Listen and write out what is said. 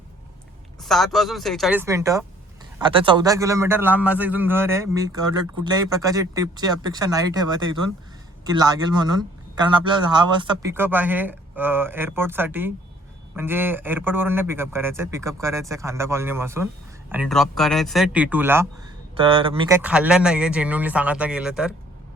7 वाजून 46 मिनटं. आता 14 किलोमीटर लांब माझं इथून घर आहे. मी कुठल्याही प्रकारची ट्रिपची अपेक्षा नाही ठेवत आहे इथून की लागेल म्हणून, कारण आपल्याला 10 वाजता पिकअप आहे एअरपोर्टसाठी. म्हणजे एअरपोर्टवरून नाही पिकअप करायचं आहे, पिकअप करायचं आहे खांदा कॉलनीपासून आणि ड्रॉप करायचं आहे T2ला. तर मी काही खाल्लं नाही आहे जेन्युनली सांगायला गेलं तर.